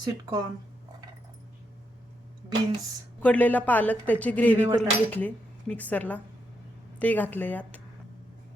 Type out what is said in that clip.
Sweetcorn, beans, उकडलेला पालक, त्याची gravy करून घेतली मिक्सरला, ते घातलं यात.